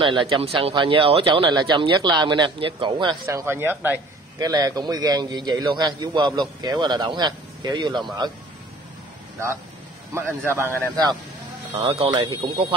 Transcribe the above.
Này là châm xăng pha nhớt, ủa chỗ này là châm nhớt lam anh em, nhớt cũ ha, xăng pha nhớt đây. Cái le cũng y gan vậy vậy luôn ha, vú bơm luôn, kéo qua là đóng ha, kéo vô là mở. Đó, made in Japan anh em thấy không? Ở con này thì cũng có khóa.